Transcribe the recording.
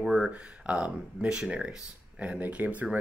Were missionaries, and they came through.